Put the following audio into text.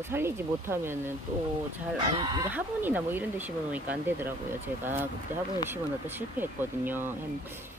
살리지 못하면은 또 잘 안, 이거 화분이나 뭐 이런 데 심어 놓으니까 안 되더라고요. 제가 그때 화분에 심어놨다 실패했거든요. 한